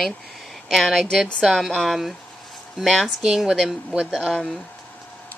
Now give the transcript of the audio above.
And I did some masking with.